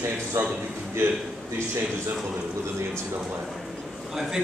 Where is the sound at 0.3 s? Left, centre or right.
Right.